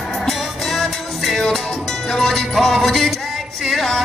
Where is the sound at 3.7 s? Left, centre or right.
Centre.